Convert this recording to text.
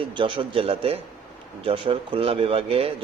যশোর জেলাতে, যশোর খুলনা বিভাগে।